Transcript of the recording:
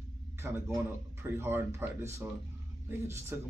Kind of going up pretty hard in practice, so I think it just took him.